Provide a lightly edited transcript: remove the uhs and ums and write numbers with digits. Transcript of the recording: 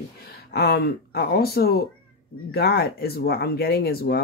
I also got as well, I'm getting as well.